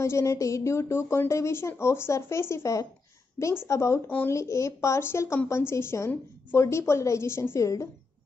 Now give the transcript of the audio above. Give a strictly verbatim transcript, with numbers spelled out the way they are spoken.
Homogeneity due to contribution of surface effect brings about only a partial compensation for depolarization field.